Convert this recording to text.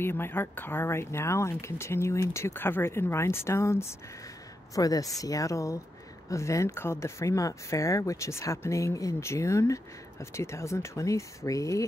You my art car right now. I'm continuing to cover it in rhinestones for the Seattle event called the Fremont Fair, which is happening in June of 2023.